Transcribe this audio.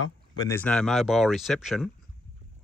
When there's no mobile reception.